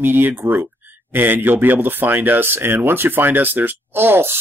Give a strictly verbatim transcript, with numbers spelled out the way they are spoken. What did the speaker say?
Media Group, and you'll be able to find us. And once you find us, there's all